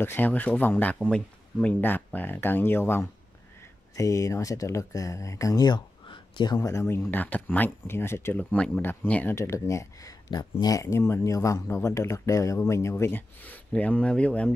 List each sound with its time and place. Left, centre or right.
0.0 s speech: left
3.9 s speech: left
6.0 s a sound: left
6.6 s speech: left
7.1 s speech: left
8.4 s speech: centre
9.3 s speech: left
10.3 s speech: left
10.8 s speech: left; by 14.5 s centre